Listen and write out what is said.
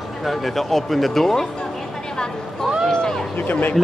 Open the door. You can make.